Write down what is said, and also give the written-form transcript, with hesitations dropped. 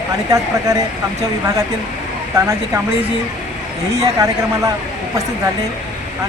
आणि त्याचप्रकारे आमच्या विभागातील तानाजी कांबळेजी हेही या कार्यक्रमाला उपस्थित झाले. आणि